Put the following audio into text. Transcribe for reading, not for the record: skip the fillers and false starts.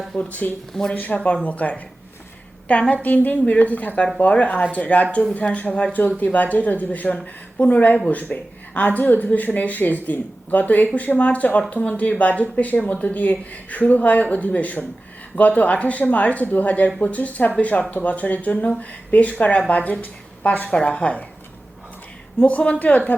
পড়ছি মনীষা কর্মকার। টানা 3 দিন বিরতি থাকার পর আজ রাজ্য বিধানসভার চলতি বাজেট অধিবেশন পুনরায় বসবে। আজই অধিবেশনের শেষ দিন। গত 21শে মার্চ অর্থমন্ত্রীর বাজেট পেশের মধ্য দিয়ে শুরু হয় অধিবেশন। গত 28শে মার্চ 2025-26 অর্থ বছরের জন্য পেশ করা বাজেট পাশ করা হয়। মুখ্যমন্ত্রী অধ্যাপক।